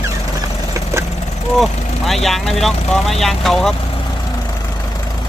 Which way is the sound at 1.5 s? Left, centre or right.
Centre.